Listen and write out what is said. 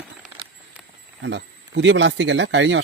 കണ്ടോ, പുതിയ പ്ലാസ്റ്റിക് അല്ല, കഴിഞ്ഞ